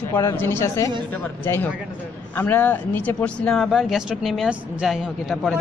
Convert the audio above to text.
পড়ার জিনিস আছে। যাই হোক, আমরা নিচে পড়ছিলাম আবার গ্যাস্ট্রোকনেমিয়াস, যাই হোক এটা পরে।